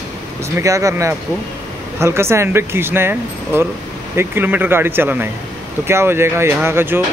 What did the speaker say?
उसमें क्या करना है आपको, हल्का सा हैंड ब्रेक खींचना है और 1 किलोमीटर गाड़ी चलाना है। तो क्या हो जाएगा, यहाँ का जो